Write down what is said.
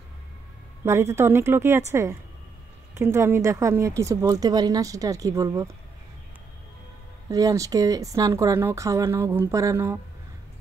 বাড়িতে তো অনেক লোকই আছে, কিন্তু আমি দেখো আমি কিছু বলতে পারি না, সেটা আর কি বলবো। রিয়াংশকে স্নান করানো, খাওয়ানো, ঘুম পাড়ানো।